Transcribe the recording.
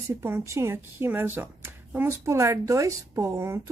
Esse pontinho aqui, mas, ó, vamos pular 2 pontos.